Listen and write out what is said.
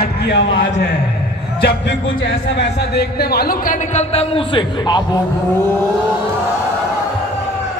की आवाज है। जब भी कुछ ऐसा वैसा देखते हैं, मालूम क्या निकलता है मुंह से? आप वो।